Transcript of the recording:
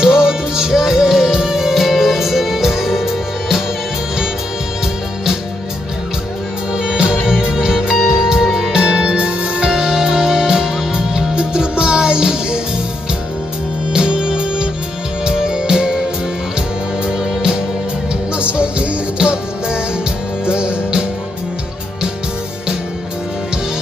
Хто речей неземних. Не тримай її на своїх планетах.